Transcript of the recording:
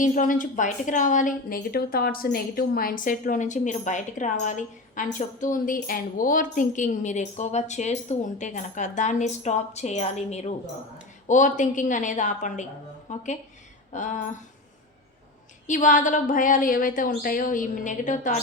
దీంట్లో నుంచి బయటకు రావాలి. Negative thoughts, negative mind సెట్లో నుంచి మీరు బయటకు రావాలి అని చెప్తూ ఉంది. And over thinking మీరు ఎక్కువగా చేస్తూ ఉంటే కనుక దాన్ని స్టాప్ చేయాలి. మీరు ఓవర్ థింకింగ్ అనేది ఆపండి. ఓకే, ఈ బాధలు, భయాలు ఏవైతే ఉంటాయో, ఈ నెగిటివ్ థాట్స్.